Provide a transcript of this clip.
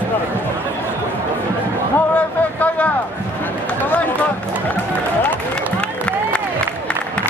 Molt ben fet, colla! Endavant tots!